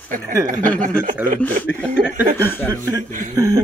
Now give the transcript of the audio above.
Salute. Salute.